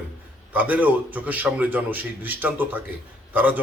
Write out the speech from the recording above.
তাদেরও চোখের সামনে যেন সেই দৃষ্টান্ত থাকে, তারা।